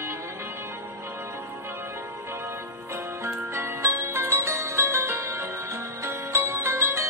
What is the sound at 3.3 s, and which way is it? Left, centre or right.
Music, right.